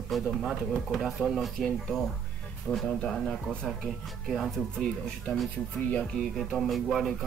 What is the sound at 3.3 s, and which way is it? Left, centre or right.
Speech, centre.